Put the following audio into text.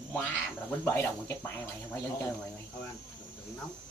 Má mày quýnh bể đầu chết mẹ mày, không phải dân chơi mày mày. Thôi anh, đừng nóng.